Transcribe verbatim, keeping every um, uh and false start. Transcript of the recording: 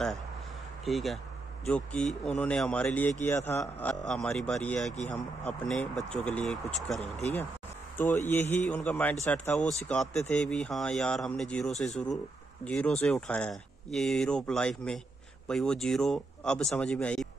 है, ठीक है, जो कि उन्होंने हमारे लिए किया था, हमारी बारी है कि हम अपने बच्चों के लिए कुछ करें, ठीक है। तो यही उनका माइंड सेट था। वो सिखाते थे भी हाँ यार हमने जीरो से शुरू, जीरो से उठाया है ये हीरो लाइफ में भाई, वो जीरो अब समझ में आई।